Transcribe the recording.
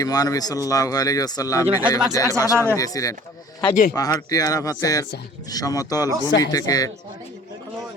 মহানবী সাল্লাল্লাহু আলাইহি ওয়াসাল্লাম বিদায়ী হজের ভাষণ দিয়েছিলেন। পাহাড়টি আরাফাতের সমতল ভূমি থেকে।